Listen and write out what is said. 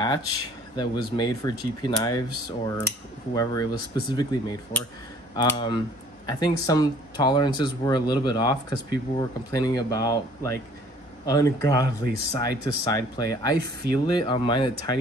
Batch that was made for GPKnives or whoever it was specifically made for. I think some tolerances were a little bit off because people were complaining about like ungodly side-to-side play. I feel it on mine a tiny